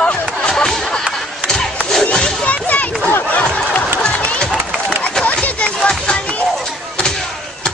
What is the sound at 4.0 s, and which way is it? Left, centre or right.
Crowd, left.